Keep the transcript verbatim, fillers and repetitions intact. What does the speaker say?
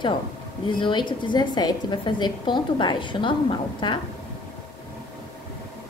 Ó, dezoito, dezessete, vai fazer ponto baixo normal, tá?